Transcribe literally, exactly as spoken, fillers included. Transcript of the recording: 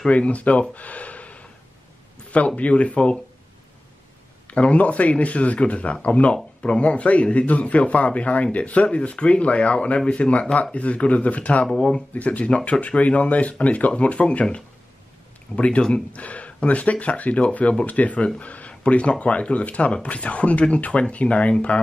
Screen and stuff. Felt beautiful. And I'm not saying this is as good as that, I'm not. But what I'm saying is it doesn't feel far behind it. Certainly the screen layout and everything like that is as good as the Futaba one, except it's not touchscreen on this and it's got as much functions. But it doesn't, and the sticks actually don't feel much different, but it's not quite as good as the Futaba. But it's a hundred and twenty-nine pounds.